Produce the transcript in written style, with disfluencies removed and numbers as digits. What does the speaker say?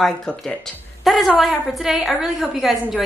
I cooked it. That is all I have for today. I really hope you guys enjoyed.